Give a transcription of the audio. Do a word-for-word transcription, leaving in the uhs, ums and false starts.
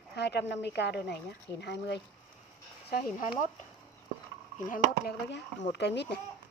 hai trăm năm mươi k đôi này nhá, hình hai mươi. Sang hình hai mươi mốt. Hình hai mươi mốt nha các bác nhá, một cây mít này.